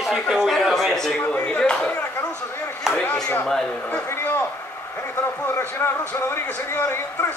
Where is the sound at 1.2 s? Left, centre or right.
Left.